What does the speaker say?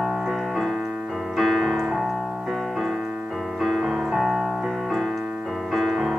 (no speech)